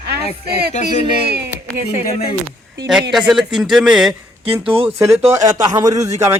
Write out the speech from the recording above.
একটা ছেলে, তিনটে মেয়ে। একটা ছেলে তিনটে মেয়ে, কিন্তু ছেলে তো এত হামরি রুজি কামাই।